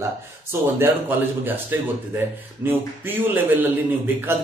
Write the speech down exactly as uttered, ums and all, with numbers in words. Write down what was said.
So ಒಂದೆರಡು college ಬಗ್ಗೆ ಅಷ್ಟೇ ಗೊತ್ತಿದೆ. ನೀವು P U level ಅಲ್ಲಿ ನೀವು ಬೇಕಾದ.